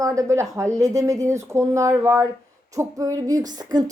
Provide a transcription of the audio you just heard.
Böyle halledemediğiniz konular var. Çok böyle büyük sıkıntı.